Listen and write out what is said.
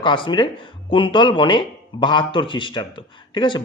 কাশ্মীরের কুন্তল বনে 72 খ্রিস্টাব্দ, ঠিক আছে।